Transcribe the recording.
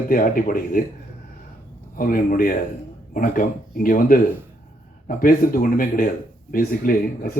ஆட்டி படைக்குது. அவர்கள் என்னுடைய வணக்கம். இங்கே வந்து நான் பேசுகிறதுக்கு ஒன்றுமே கிடையாது. பேசிக்கலி.